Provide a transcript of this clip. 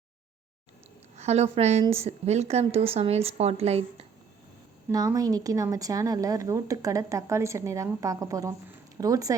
Hello friends, welcome to சமையல் spotlight. நாம் இன்றைக்கி நம்ம சேனலில் ரோட்டு கடை தக்காளி சட்னி தாங்க பார்க்க போகிறோம். ரோட்.